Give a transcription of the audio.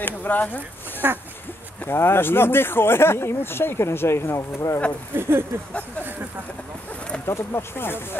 Even vragen? Ja, Nou, snel dichtgooien. Hier moet zeker een zegen over gevraagd worden. En dat het mag smaken.